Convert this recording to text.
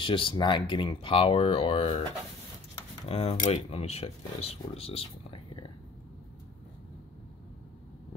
Just not getting power or wait, let me check this. What is this one right here?